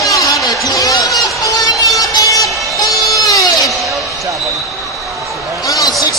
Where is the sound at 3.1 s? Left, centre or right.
Left.